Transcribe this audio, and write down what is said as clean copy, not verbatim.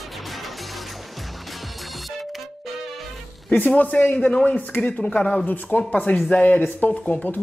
E se você ainda não é inscrito no canal do descontopassagensaereas.com.br,